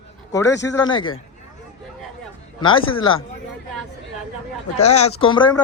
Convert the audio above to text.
कोडे शिजला नाही काय? नाही शिजला. काय आज कोंबडा बिमरा.